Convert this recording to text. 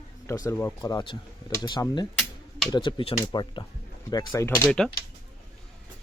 Tassel work করা আছে। এটা হচ্ছে সামনে, এটা হচ্ছে পিছনের পার্টটা, ব্যাক সাইড হবে এটা।